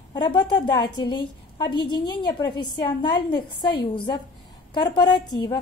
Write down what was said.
Работодателей, объединения профессиональных союзов, корпоративов.